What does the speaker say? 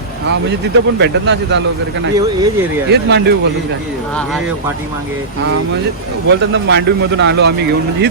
हा, म्हणजे तिथं पण भेटत ना अशी दाल वगैरे का नाही? हेच एरिया. हेच मांडवी बोलतात काय? पाठीमागे. हा, म्हणजे बोलतात ना मांडवीमधून आलो आम्ही घेऊन, म्हणजे.